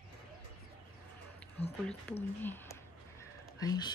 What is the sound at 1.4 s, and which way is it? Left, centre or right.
Speech, centre.